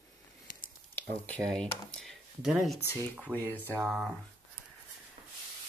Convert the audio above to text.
Okay, then I'll take with